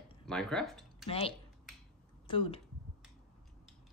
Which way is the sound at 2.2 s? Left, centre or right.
Centre.